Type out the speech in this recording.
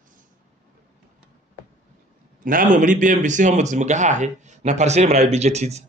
Namwe muri BMBC ho muzi mugahahe na parcelle murabibudgetiza.